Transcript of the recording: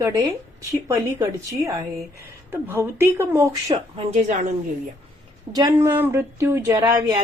पलीकडची आहे. तर भौतिक मोक्ष म्हणजे जाणून घेऊया. जन्म, मृत्यू, जरा, व्याधी.